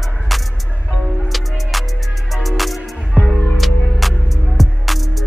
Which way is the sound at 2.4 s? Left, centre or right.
Centre.